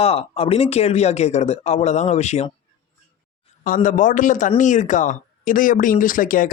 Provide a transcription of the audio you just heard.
அப்படின்னு கேள்வியாக கேட்குறது. அவ்வளோதாங்க விஷயம். அந்த பாட்டிலில் தண்ணி இருக்கா? இதை எப்படி இங்கிலீஷில் கேட்க?